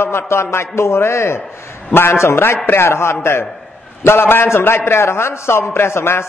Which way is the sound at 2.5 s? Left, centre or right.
Left.